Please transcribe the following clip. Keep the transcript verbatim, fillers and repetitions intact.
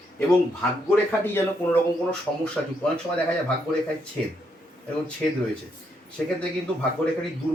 এবং ভাগ্যরেখাটি যেন কোনো রকম কোনো সমস্যা যুক্ত, অনেক সময় দেখা যায় ভাগ্যরেখায় ছেদ, এরকম ছেদ রয়েছে, সেক্ষেত্রে কিন্তু ভাগ্যরেখাটি দূর।